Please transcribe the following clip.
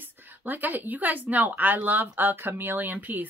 Like you guys know, I love a chameleon piece.